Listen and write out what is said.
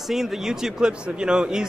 Seen the YouTube clips of, you know,